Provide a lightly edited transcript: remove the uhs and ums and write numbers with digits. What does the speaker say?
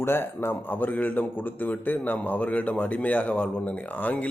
நாம் அவர்களிடம் கொடுத்துவிட்டு நாம் அவர்களிடம் அடிமையாக வாழ்வோம். ஆங்கில.